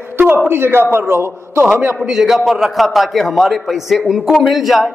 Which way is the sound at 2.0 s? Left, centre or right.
Centre.